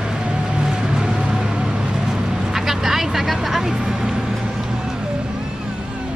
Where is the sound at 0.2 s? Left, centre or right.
Right.